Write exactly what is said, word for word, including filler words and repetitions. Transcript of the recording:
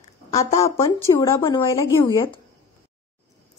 आता आपण चिवडा बनवायला घेऊयात.